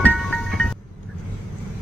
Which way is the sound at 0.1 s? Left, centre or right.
Centre.